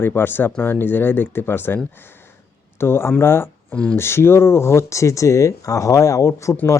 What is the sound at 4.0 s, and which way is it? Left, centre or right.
Speech, left.